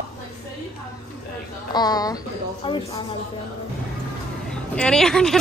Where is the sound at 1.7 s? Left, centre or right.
Centre.